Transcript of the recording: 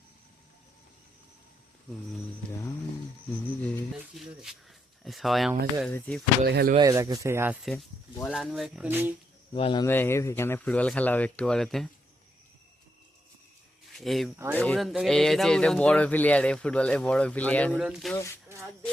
সবাই আমরা চলে এসেছি ফুটবল খেলবো। এ দেখো সেই আসছে। বল আনবো এক্ষুনি। বল আমরা সেখানে ফুটবল খেলা হবে একটু পরেতে। এই হচ্ছে এটা বড় প্লেয়ার, এই ফুটবলের বড় প্লেয়ার। উড়ন্ত।